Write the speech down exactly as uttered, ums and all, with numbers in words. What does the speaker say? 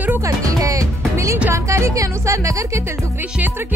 शुरू कर दी है। मिली जानकारी के अनुसार नगर के तिलढुकरी क्षेत्र के।